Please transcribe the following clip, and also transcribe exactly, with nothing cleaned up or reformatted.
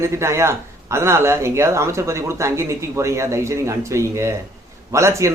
நிறுத்திட்டாயா, அதனால எங்கேயாவது அமைச்சர் பதவி கொடுத்து அங்கேயே நிறுத்திக்க போறீங்க, தயவுசெய்து இங்கே அனுப்பிச்சு வைங்க. வளர்ச்சி.